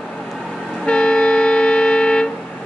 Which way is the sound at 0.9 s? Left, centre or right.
Left.